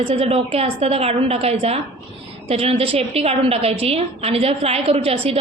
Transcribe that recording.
त्याचं डोके असतं तर काढून टाकायचा, त्याच्यानंतर शेपटी काढून टाकायची आणि जर फ्राय करूची असेल.